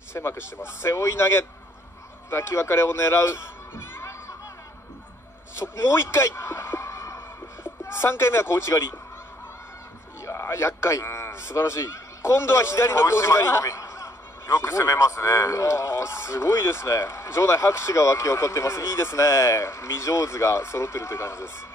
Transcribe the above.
狭くしてます。背負い投げ、抱き分かれを狙う。もう一回、3回目は小内刈り。いやー、厄介、素晴らしい。今度は左の小内刈り。よく攻めますね。すごいですね。場内拍手が沸き起こってます。いいですね。見上手が揃ってるという感じです。